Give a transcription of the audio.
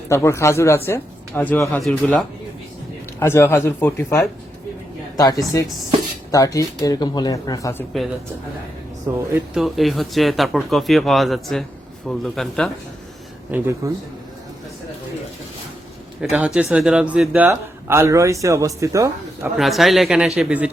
তারপর খাজুর আছে, আজোয়া খাজুরগুলা, আজোয়া খাজুর 45, 36, 30 এরকম হলে আপনার খাজুর পেয়ে যাচ্ছেন। সো এই তো এই হচ্ছে। তারপর কফিও পাওয়া যাচ্ছে, ফুল দোকানটা এই দেখুন। এটা হচ্ছে সৌদি আরব জিদ্দা আল রইসে অবস্থিত। আপনারা চাইলে এখানে এসে ভিজিট।